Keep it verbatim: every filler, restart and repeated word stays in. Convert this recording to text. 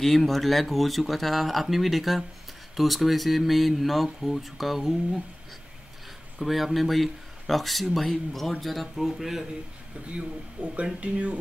Game बहुत lag हो चुका था, आपने भी देखा, तो उसकी वजह से मैं नॉक हो चुका हूँ। तो भाई आपने भाई रॉक्सी भाई बहुत ज़्यादा प्रो प्लेयर है, क्योंकि वो, वो कंटिन्यू।